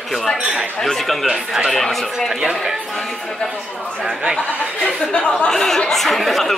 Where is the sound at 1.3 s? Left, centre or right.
Centre.